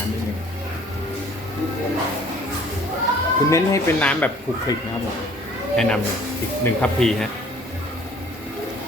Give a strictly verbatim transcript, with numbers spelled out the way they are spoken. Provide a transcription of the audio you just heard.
ำนิดนึง คุณเน้นให้เป็นน้ำแบบขลุกขลิกนะครับผมแนะนำอีกหนึ่งทัพพีฮะ